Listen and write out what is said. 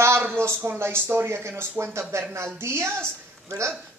Con la historia que nos cuenta Bernal Díaz, ¿verdad?